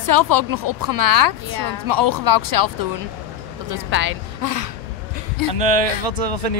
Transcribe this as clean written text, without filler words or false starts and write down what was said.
Zelf ook nog opgemaakt, want mijn ogen wou ik zelf doen. Dat doet pijn. En wat vinden